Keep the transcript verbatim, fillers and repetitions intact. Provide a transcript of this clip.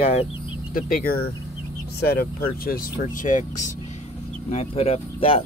Got the bigger set of perches for chicks, and I put up that.